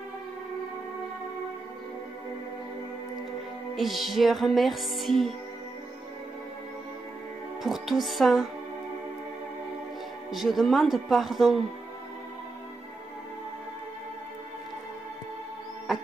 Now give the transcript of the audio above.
Et je remercie pour tout ça. Je demande pardon à